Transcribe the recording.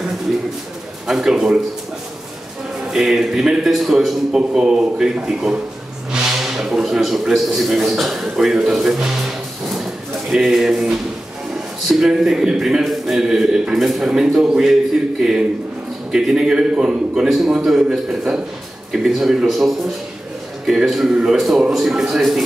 Y Uncle Gold. El primer texto es un poco críptico, tampoco es una sorpresa si me habéis oído otras veces. Simplemente el primer fragmento voy a decir que tiene que ver con ese momento de despertar, que empiezas a abrir los ojos, que lo ves todo borroso y empiezas a distinguir.